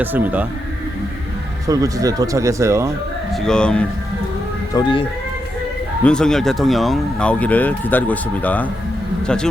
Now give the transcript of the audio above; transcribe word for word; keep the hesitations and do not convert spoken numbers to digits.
했습니다. 서울구치소에 도착해서요. 지금 우리 윤석열 대통령 나오기를 기다리고 있습니다. 자, 지금.